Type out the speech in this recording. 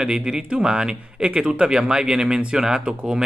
Dei diritti umani e che tuttavia mai viene menzionato come